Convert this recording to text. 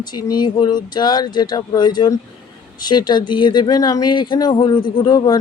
চিনি, হলুদ, যার যেটা প্রয়োজন সেটা দিয়ে দেবেন। আমি এখানে হলুদ গুঁড়ো বা